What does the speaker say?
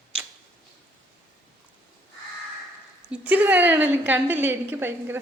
ഇച്ചിരി നേരമാണെങ്കിലും കണ്ടില്ലേ, എനിക്ക് ഭയങ്കര.